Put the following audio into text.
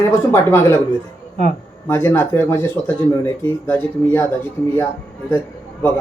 महिन्यापासून पाठीमागे लागली होते. माझे नातेवाईक, माझे स्वतःचे मिळून आहे की दाजी तुम्ही या, दाजी तुम्ही या, एकदा बघा.